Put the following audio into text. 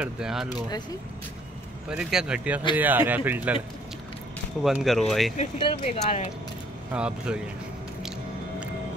करते हैं यार लोग। पर ये क्या घटिया सा ये आ रहा है फिल्टर, तो बंद करो भाई। फिल्टर बेकार है। हाँ अब सही है।